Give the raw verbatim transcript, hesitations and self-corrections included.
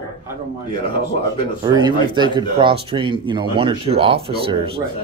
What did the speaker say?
I don't mind. You know, I've been Or even if they could cross train, you know, one or two officers. Right.